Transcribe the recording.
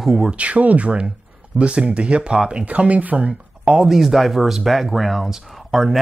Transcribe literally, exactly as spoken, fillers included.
Who were children listening to hip hop and coming from all these diverse backgrounds are now.